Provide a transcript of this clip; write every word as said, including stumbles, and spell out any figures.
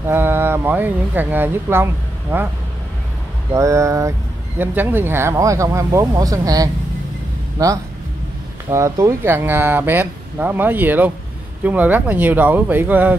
À, mỗi những cần à, nhức lông đó. Rồi à, danh trắng thiên hạ mẫu hai không hai bốn mẫu sân hàng đó. À, túi cần à, ben đó mới về luôn. Chung là rất là nhiều đồ quý vị.